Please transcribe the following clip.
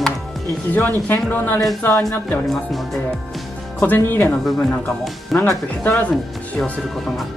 非常に堅牢なレザーになっておりますので、小銭入れの部分なんかも長くへたらずに使用することが。